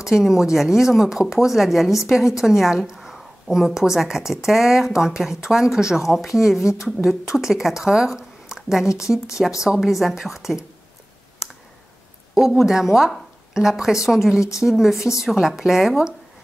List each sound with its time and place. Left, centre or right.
0.0 s a woman's voice: centre
12.4 s a woman's voice: centre
15.0 s a woman's voice: left
15.2 s a woman's voice: centre